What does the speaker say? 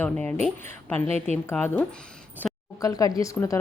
ఉన్నాయండి, పండ్లు అయితే ఏం కాదు. సో ముక్కలు కట్ చేసుకున్న తర్వాత.